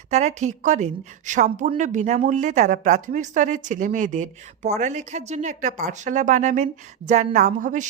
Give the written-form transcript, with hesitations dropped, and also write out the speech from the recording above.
তারা ঠিক করেন সম্পূর্ণ বিনামূল্যে তারা প্রাথমিক স্তরের ছেলেমেয়েদের পড়ালেখার জন্য একটা পাঠশালা বানাবেন, যার নাম হবে।